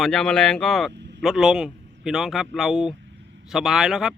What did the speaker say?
อนยาแมลงก็ลดลงพี่น้องครับเรา สบายแล้วครับ